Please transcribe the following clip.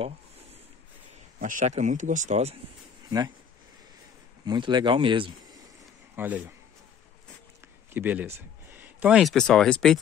Uma chácara muito gostosa, né? Muito legal mesmo. Olha aí, ó. Que beleza. Então é isso, pessoal. A respeito